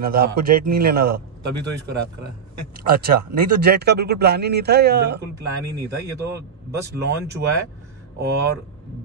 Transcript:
था, आपको जेट नहीं लेना था, तभी तो इसको रैप करा। अच्छा, नहीं तो जेट का बिल्कुल प्लान ही नहीं था या? बिल्कुल प्लान ही नहीं था, ये तो बस लॉन्च हुआ है और।